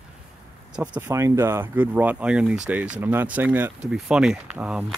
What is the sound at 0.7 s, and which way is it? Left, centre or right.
Speech, centre.